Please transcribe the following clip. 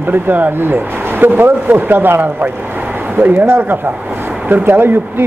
Temperature आलेले आहे तो परत कोष्टात आणणार पाहिजे. तर येणार कसा? तर त्याला युक्ती.